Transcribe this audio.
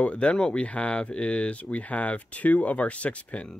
Then what we have is we have two of our 6 pins.